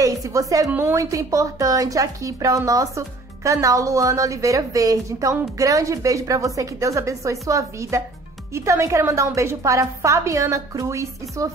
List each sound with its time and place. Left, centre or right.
0.0 s speech: right
0.7 s a woman's voice: right
0.9 s a woman's voice: right